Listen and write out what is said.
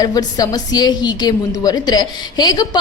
Server ಸಮಸ್ಯೆ ಹೀಗೆ ಮುಂದುವರೆದ್ರೆ ಹೇಗಪ್ಪ?